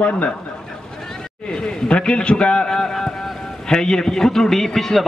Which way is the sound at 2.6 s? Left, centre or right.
Centre.